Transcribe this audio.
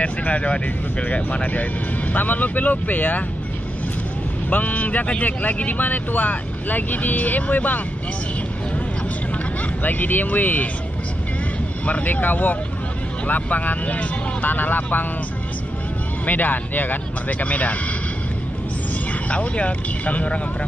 Searching lah coba di Google kayak mana dia itu. Taman Lope-Lope ya. Bang Jaka Jack lagi di mana itu, Wak? Lagi di MW, Bang. Lagi di MW. Merdeka Walk, lapangan tanah lapang Medan, ya kan? Merdeka Medan. Tahu dia kami orang yang pernah.